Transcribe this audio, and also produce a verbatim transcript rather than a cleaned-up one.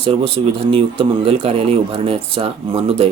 सर्व सुविधांनी युक्त मंगल कार्यालय उभारण्याचा मनोदय.